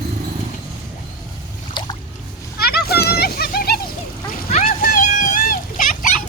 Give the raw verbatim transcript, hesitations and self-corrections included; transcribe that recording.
আরাফা, সাঁতার কাটিস। আরাফা, আয়, আয়, আয়।